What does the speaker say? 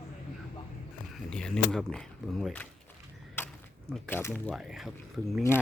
อันนี้อันหนึงครับนี่เบิ่งไว้ มากราบมาไหว้ครับเพิ่งมีงาน